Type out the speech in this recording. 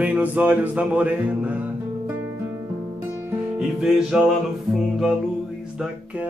Bem nos olhos da morena e veja lá no fundo a luz daquela.